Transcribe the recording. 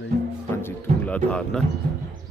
हाँ जी, धूलाधार ना।